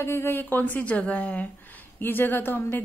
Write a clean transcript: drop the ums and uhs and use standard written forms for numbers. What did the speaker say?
लगेगा ये कौन सी जगह है, ये जगह तो हमने।